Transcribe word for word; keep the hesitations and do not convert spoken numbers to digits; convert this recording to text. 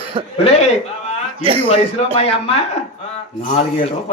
ఒరేయ్, ఈ వయసులో మా అమ్మ నాలుగేళ్ళ రూపాయలు.